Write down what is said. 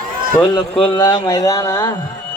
ಕುಲ್ಲ ಕುಲ್ಲ ಮೈದಾನ.